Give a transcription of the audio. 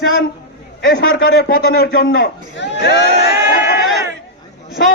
এই সরকারের পতনের জন্য।